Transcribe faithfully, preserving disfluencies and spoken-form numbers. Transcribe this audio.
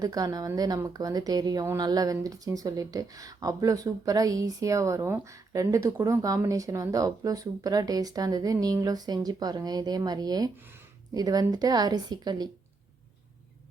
அதுக்கான வந்து நமக்கு வந்து தெரியும் நல்லா வெந்துடுச்சின்னு சொல்லிட்டு. அவ்வளோ சூப்பராக ஈஸியாக வரும். ரெண்டுத்துக்கு கூட காம்பினேஷன் வந்து அவ்வளோ சூப்பராக டேஸ்ட்டாக இருந்தது. நீங்களும் செஞ்சு பாருங்கள் இதே மாதிரியே. இது வந்துட்டு அரிசி களி.